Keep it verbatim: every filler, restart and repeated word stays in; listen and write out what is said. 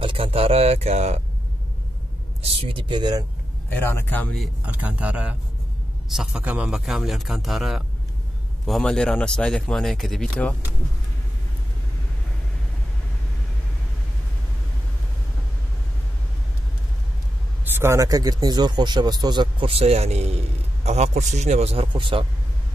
ئەلکانتارایە کە سویدی پێدەرن. ئێرانە کاملی ئەلکانتارایە، سەقفەکەمان بە کاملی ئەلکانتارایە و هەمان لێرانە سلایدێکمان هەیە کە دەبیتەوە. سوکانەکە گرتنی زۆر خۆشە، بەس تۆزە قورسە، ینی ئەوها قورسیش نییە، بەس هەر قورسە.